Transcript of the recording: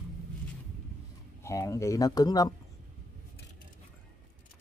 Hàng vậy nó cứng lắm.